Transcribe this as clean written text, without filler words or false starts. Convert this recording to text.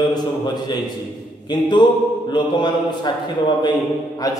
ସବୁ ହଜିଯାଇଛି, କିନ୍ତୁ ଲୋକମାନଙ୍କୁ ସାକ୍ଷୀ ଦେବା ପାଇଁ ଆଜି।